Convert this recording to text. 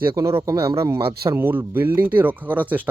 যে কোনো রকমে আমরা মাদ্রাসার মূল বিল্ডিংটি রক্ষা করার চেষ্টা।